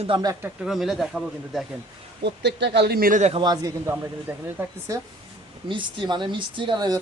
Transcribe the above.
কিন্তু আমরা একটা একটা করে মেলে দেখাবো কিন্তু দেখেন প্রত্যেকটা কালারই মেলে দেখাবো আজকে কিন্তু আমরা। কিন্তু দেখেন এটা থাকতেছে মিষ্টি, মানে মিষ্টি কালার।